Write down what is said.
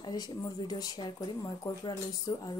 আজি মোৰ ভিডিঅ' শ্বেয়াৰ কৰিম মই ক'ৰ পৰা লৈছোঁ আৰু।